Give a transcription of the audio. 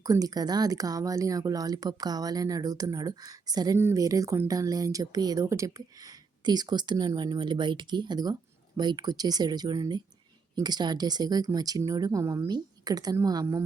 ఉంది కదా, అది కావాలి నాకు, లాలీపాప్ కావాలి అని అడుగుతున్నాడు. సరే నేను వేరేది కొంటానులే అని చెప్పి ఏదో ఒకటి చెప్పి తీసుకొస్తున్నాను వాడిని మళ్ళీ బయటికి. అదిగో బయటకు వచ్చేసాడు చూడండి. ఇంకా స్టార్ట్ చేసాక ఇక మా చిన్నోడు, మా మమ్మీ, ఇక్కడ తను మా అమ్మమ్మ.